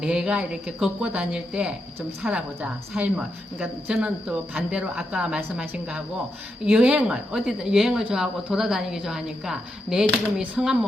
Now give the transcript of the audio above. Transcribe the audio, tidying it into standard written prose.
내가 이렇게 걷고 다닐 때 좀 살아보자, 삶을. 그러니까 저는 또 반대로 아까 말씀하신 거하고 여행을 어디 여행을 좋아하고 돌아다니기 좋아하니까 내 지금 이 성암.